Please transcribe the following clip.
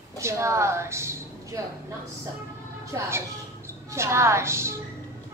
Charge. J, not S. Charge. Charge.